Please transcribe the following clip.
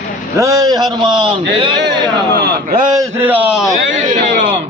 Jai Hanuman, Jai Sriram. Jai Sriram.